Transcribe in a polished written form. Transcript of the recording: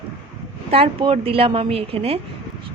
তারপর দিলাম আমি এখানে।